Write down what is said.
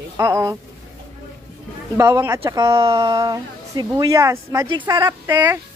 Oo. Bawang at saka sibuyas. Magic sarap, te.